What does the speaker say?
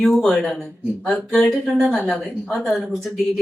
New വേർഡാണ്. അവർ കേട്ടിട്ടുണ്ടെന്നല്ലാതെ അവർക്ക് അതിനെ കുറിച്ച്.